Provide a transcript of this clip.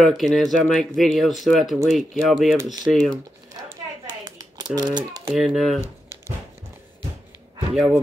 And as I make videos throughout the week, y'all be able to see them. Okay, baby. All right, and y'all will.